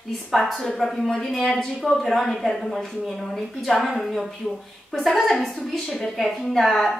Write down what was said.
Li spazzolo proprio in modo energico, però ne perdo molti meno. Nel pigiama non ne ho più. Questa cosa mi stupisce perché fin da